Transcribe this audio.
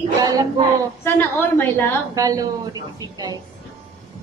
Kala ko, Sana all, my love. Kalo Rixie, guys.